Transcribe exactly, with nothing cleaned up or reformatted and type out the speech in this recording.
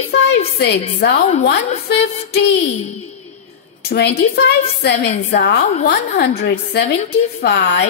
Five six are one fifty. Twenty-five sevens are one hundred seventy-five.